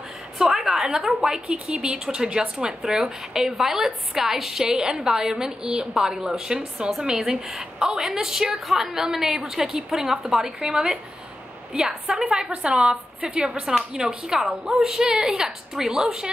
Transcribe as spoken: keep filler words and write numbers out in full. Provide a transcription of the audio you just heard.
So I got another Waikiki Beach, which I just went through, a Violet Sky Shea and Vitamin E body lotion. Smells amazing. Oh, and the Sheer Cotton Lemonade, which I keep putting off the body cream of it. Yeah, seventy-five percent off, fifty-five percent off. You know, he got a lotion, he got three lotions.